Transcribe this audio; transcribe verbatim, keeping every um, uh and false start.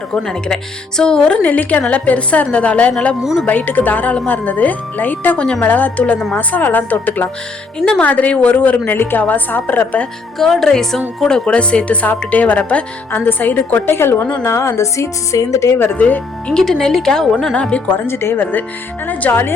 இருக்கும்னு நினைக்கிறேன். ஸோ ஒரு நெல்லிக்காய் நல்லா பெருசாக இருந்ததால் நல்லா மூணு பைட்டுக்கு தாராளமாக இருந்தது. லைட்டாக கொஞ்சம் மிளகாத்தூள், அந்த மசாலாலாம் தொட்டுக்கலாம். இந்த மாதிரி ஒரு ஒரு நெல்லிக்காவாக சாப்பிட்றப்ப கர்ட் ரைஸும் கூட கூட சேர்த்து சாப்பிட்டுட்டே வரப்ப அந்த சைடு கொட்டைகள் ஒன்று ஒன்றா அந்த சீட்ஸ் சேர்ந்துட்டே வருது. இங்கிட்டு நெல்லிக்காய் ஒன்று ஒன்றா அப்படியே குறைஞ்சிட்டே வருது. நல்லா ஜாலியாக.